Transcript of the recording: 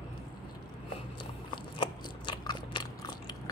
(no speech)